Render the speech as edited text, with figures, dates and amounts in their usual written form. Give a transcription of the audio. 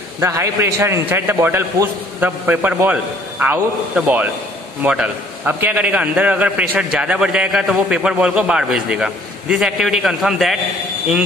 The high pressure inside the bottle push the paper ball out the bottle. अब क्या करेगा, अंदर अगर प्रेशर ज़्यादा बढ़ जाएगा तो वो पेपर बॉल को बाहर भेज देगा। This activity confirm that.